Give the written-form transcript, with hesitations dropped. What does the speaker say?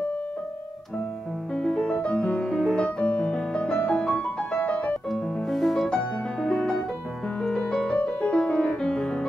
(no speech)